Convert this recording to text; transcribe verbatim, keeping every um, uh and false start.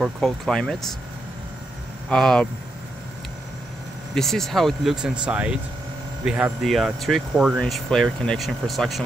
For cold climates. Uh, this is how it looks inside. We have the uh, three quarter inch flare connection for suction.